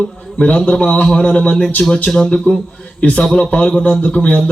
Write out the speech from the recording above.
మీరందరూ మా ఆహ్వానాన్ని మన్నించి వచ్చినందుకు, ఈ సభలో పాల్గొన్నందుకు మీ అందరూ.